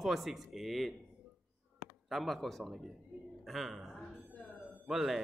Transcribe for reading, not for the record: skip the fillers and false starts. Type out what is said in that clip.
468. Tambah kosong lagi. Ha. Boleh.